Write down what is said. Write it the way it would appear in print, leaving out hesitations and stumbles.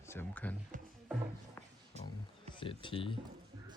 สำคัญของเศรษฐี